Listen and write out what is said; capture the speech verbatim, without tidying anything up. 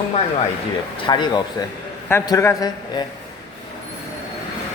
많이 와, 이 집에. 자리가 없어요. 사장님 들어가세요. 예.